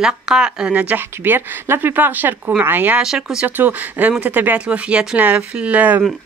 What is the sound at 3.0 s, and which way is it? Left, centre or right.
Speech, centre.